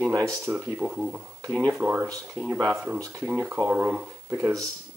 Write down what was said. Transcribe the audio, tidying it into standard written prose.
Be nice to the people who clean your floors, clean your bathrooms, clean your call room, because